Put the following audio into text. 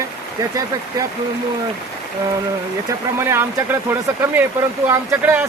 त्याच्यापेक्षा याच्याप्रमाणे आमच्याकडे थोडंसं कमी आहे, परंतु आमच्याकडे.